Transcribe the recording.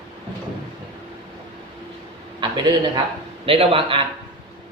อัดไปเรื่อยๆนะครับ ในระหว่างอัด